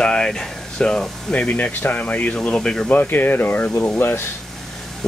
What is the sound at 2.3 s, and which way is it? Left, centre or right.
Speech, centre.